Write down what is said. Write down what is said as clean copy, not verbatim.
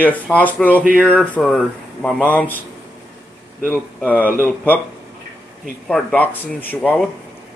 Hospital here for my mom's little pup. He's part Dachshund Chihuahua.